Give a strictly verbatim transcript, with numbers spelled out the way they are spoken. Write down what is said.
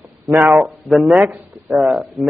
Now, the next uh,